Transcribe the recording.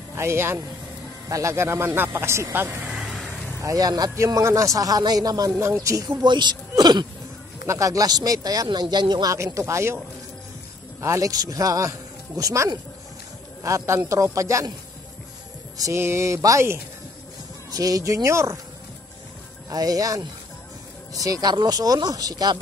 Ayan, talaga naman napakasipag. Ayan, at yung mga nasa hanay naman ng Chico Boys, naka-glassmate, ayan, nandyan yung aking tukayo, Alex Guzman. At ang tropa dyan, si Bay, si Junior, ayan, si Carlos Ono, si Kabe.